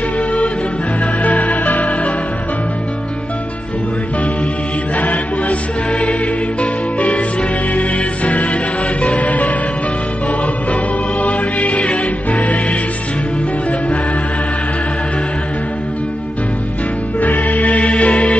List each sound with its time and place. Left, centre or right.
1.2 s music: left
4.9 s mantra: left
5.9 s music: left
10.7 s music: left
17.2 s music: left